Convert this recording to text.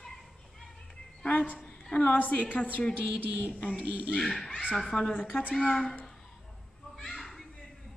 Right, and lastly, a cut through D, D, and E, E. So I'll follow the cutting line.